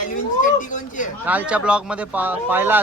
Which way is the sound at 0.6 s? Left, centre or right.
Left.